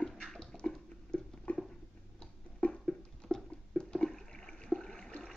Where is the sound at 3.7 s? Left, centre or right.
Centre.